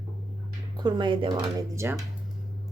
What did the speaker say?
Kurmaya devam edeceğim.